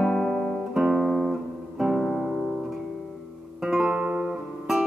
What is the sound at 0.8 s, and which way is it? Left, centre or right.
Guitar, centre.